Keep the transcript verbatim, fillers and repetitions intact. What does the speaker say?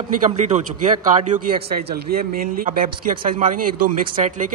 अपनी कंप्लीट हो चुकी है, कार्डियो की एक्सरसाइज चल रही है मेनली। अब एब्स की एक्सरसाइज मारेंगे एक दो मिक्स सेट लेके।